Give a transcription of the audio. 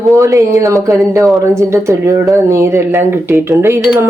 അതുപോലെ ഇനി നമുക്കതിന്റെ ഓറഞ്ചിന്റെ തൊലിയുടെ നീരെല്ലാം കിട്ടിയിട്ടുണ്ട്. ഇത് നമ്മൾ